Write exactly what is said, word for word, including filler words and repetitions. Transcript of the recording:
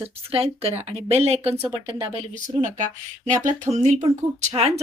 Subscribe करा आणि bell आयकॉनचं button दाबायला विसरू नका. आणि आपला थंबनेल पण खूप छान.